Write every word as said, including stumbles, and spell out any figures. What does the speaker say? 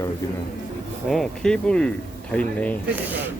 여기는. 어, 케이블 다 있네.